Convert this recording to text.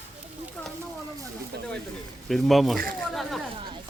പെരുമ്പാമ്പാണ്.